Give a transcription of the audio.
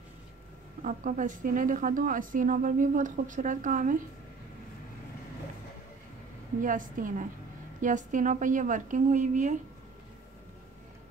आपको आस्तीनें दिखा दूँ, आस्तीनों पर भी बहुत खूबसूरत काम है। ये आस्तीन है, ये आस्तीनों पर ये वर्किंग हुई हुई है।